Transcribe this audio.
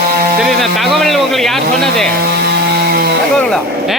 சரி, இந்த தகவல் உங்களுக்கு யார் சொன்னது? தகவலுங்களா?